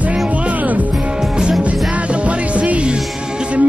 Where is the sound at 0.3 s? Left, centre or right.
Right.